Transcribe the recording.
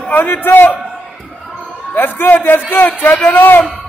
On your toe. That's good, that's good. Trap that arm.